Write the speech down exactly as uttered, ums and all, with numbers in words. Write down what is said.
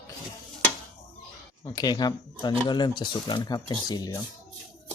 โอเคครับ ตอนนี้ก็เริ่มจะสุกแล้วนะครับ เป็นสีเหลือง